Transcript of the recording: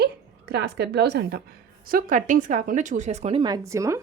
Cross cut blouse అంటాం. So cuttings కాకుండా చూసేసుకోండి maximum.